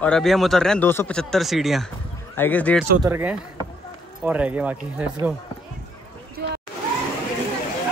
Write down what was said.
और अभी हम उतर रहे हैं 275 सीढ़ियाँ, I guess 150 उतर गए हैं और रह गए बाकी। Let's go.